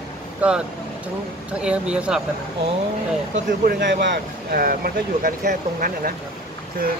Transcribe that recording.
ก็ทั้ง A ทั้ง B ก็สลับกัน อ๋อ ใช่ ก็คือพูดง่ายๆว่ามันก็อยู่กันแค่ตรงนั้นอะนะ คือ